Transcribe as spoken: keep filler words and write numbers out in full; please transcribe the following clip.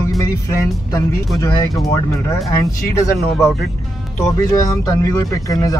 क्योंकि मेरी फ्रेंड तन्वी को जो है एक अवार्ड मिल रहा है and she doesn't know about it. तो अभी जो है हम तन्वी को ही पिक करने जा।